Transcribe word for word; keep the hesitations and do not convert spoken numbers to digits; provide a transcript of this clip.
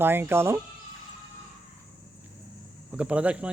సాయంకాలం ఒక ప్రదక్షిణ.